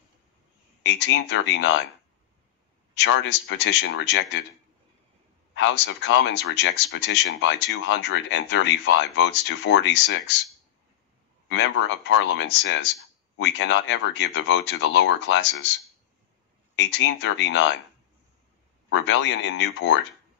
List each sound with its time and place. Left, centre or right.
0.8 s speech: left
3.0 s speech: left
5.5 s speech: left
11.4 s speech: left
16.7 s speech: left
18.9 s speech: left